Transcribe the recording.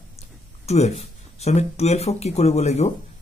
12। চ' আমি 12ক কি কৰিব লাগিব?